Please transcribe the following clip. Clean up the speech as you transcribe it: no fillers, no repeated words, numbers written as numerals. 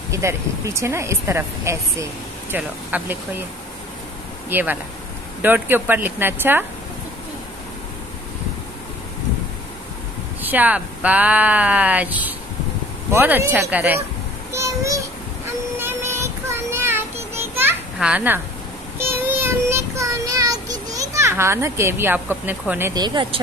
इधर पीछे ना, इस तरफ ऐसे। चलो अब लिखो ये वाला डॉट के ऊपर लिखना। अच्छा शाबाश, बहुत अच्छा करे। हाँ ना, हाँ ना, केवी आपको अपने खोने देगा। अच्छा।